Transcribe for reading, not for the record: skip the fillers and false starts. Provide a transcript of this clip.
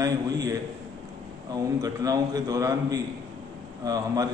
हुई है, उन घटनाओं के दौरान भी हमारी।